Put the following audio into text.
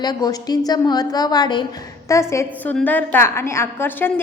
गोष्टींचं महत्त्व वाढेल, तसेच सुंदरता आणि आकर्षण.